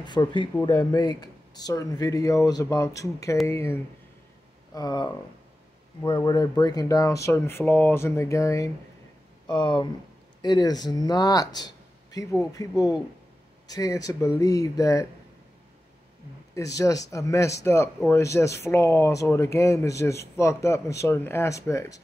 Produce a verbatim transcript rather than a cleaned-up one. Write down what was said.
For people that make certain videos about two K and uh, where, where they're breaking down certain flaws in the game, um, it is not, people, people tend to believe that it's just a messed up or it's just flaws or the game is just fucked up in certain aspects.